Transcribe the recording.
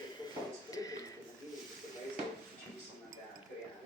Corso d'ascolto, un'automobile in questo paese è difficilissima da creare.